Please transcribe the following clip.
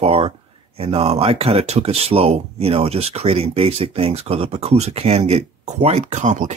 Far. And I kind of took it slow, you know, just creating basic things because a Picusa can get quite complicated.